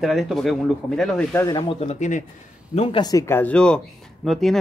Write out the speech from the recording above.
Esto porque es un lujo. Mirá los detalles de la moto, no tiene, nunca se cayó, no tiene.